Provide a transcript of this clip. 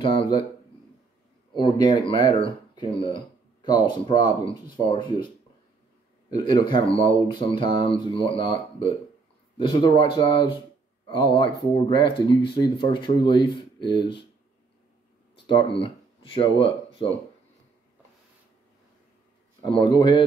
Sometimes that organic matter can cause some problems as far as just, it'll kind of mold sometimes and whatnot. But this is the right size I like for grafting. You can see the first true leaf is starting to show up. So I'm going to go ahead.